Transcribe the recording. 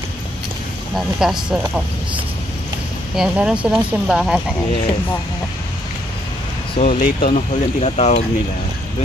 Lancaster office. Yan, meron silang simbahan. Ayan, simbahan. So, Leighton Hall yung tinatawag nila. Doon.